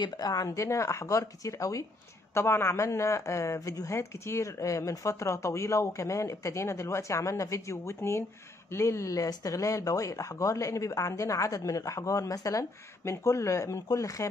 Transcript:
بيبقى عندنا احجار كتير قوي. طبعا عملنا فيديوهات كتير من فترة طويلة، وكمان ابتدينا دلوقتي عملنا فيديو واتنين للاستغلال بواقي الأحجار، لأن بيبقى عندنا عدد من الأحجار مثلا من كل خامة.